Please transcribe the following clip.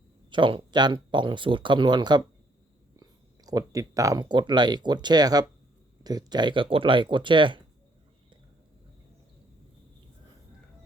ช่องจานป่องสูตรคำนวณครับ กดติดตามกดไลค์กดแชร์ครับ ถือใจก็กดไลค์กดแชร์